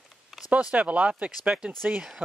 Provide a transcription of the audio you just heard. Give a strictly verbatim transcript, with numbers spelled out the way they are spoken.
It's supposed to have a life expectancy.